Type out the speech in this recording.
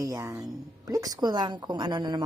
Ayan. Flex ko lang kung ano na naman.